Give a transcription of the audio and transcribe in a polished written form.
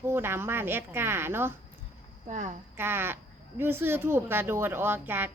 ปู่ดำบ้านแอดกาเนาะ จ้า กะอยู่ซื้อทูบกระโดดออกจาก